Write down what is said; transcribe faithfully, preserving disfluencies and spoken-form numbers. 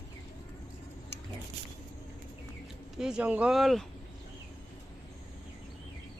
কি জঙ্গল।